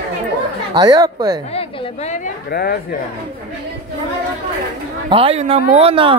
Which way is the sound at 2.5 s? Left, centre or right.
Left.